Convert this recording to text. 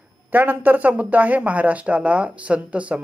त्यानंतरचा मुद्दा आहे महाराष्ट्राला संत.